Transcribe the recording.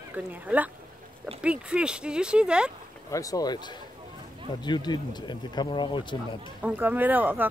Kunya. Hala, a big fish. Did you see that? I saw it, but you didn't, and the camera also not. Ang camera wa ka.